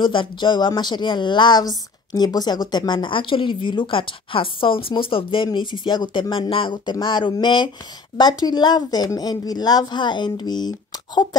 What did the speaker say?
That Joy wa Macharia loves nyĩmbo cia gũtemana. Actually, if you look at her songs, most of them nĩ ici cia gũtemana, gũtema arũme, but we love them and we love her and we hope.